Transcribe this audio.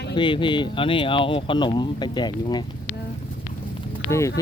พี่เอานี่เอาขนมไปแจกอยู่ไง พี่